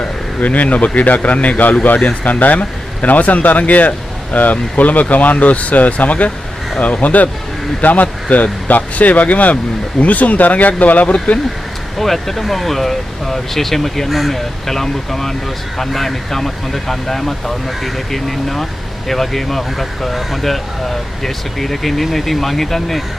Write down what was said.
වෙනුවෙන් ඔබ ක්‍රීඩා කරන්නේ ගාලු ගාඩියන්ස් කණ්ඩායම. දැන් අවසන් තරගය කොළඹ කමාන්ඩෝස් සමග හොඳ ඉතාමත් දක්ෂ ඒ වගේම උණුසුම් තරගයක්ද බලාපොරොත්තු වෙන්නේ? ඔව්, ඇත්තටම ඔව්, විශේෂයෙන්ම කියන්න ඕනේ කොළඹ කමාන්ඩෝස් කණ්ඩායම ඉතාමත් හොඳ කණ්ඩායමක්, තරුණ ක්‍රීඩකයන් ඉන්නවා. ඒ වගේම හුඟක් හොඳ ජ්‍යෙෂ්ඨ ක්‍රීඩකයන් ඉන්නවා. ඉතින් මං හිතන්නේ.